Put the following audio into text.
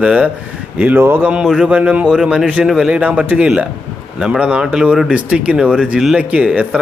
ഈ ലോകം മുഴുവനും ഒരു മനുഷ്യന് വിലയിടാൻ പറ്റുകയില്ല. നമ്മുടെ നാട്ടിൽ ഒരു ഡിസ്ട്രിക്റ്റിന്, ഒരു ജില്ലയ്ക്ക് എത്ര